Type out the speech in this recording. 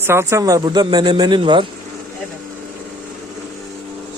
Salçan var burada, menemenin var. Evet.